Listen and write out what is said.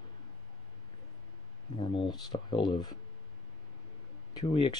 Normal style of Chuwi.